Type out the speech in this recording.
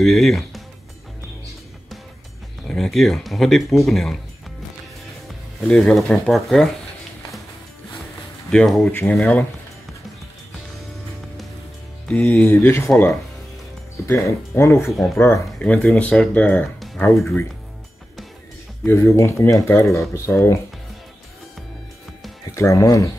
Ver aí, ó. Tá vendo aqui, ó? Eu rodei pouco nela. Eu levei ela pra empacar. Dei a voltinha nela. E deixa eu falar. Quando eu fui comprar, eu entrei no site da Haojue e eu vi alguns comentários lá, o pessoal reclamando.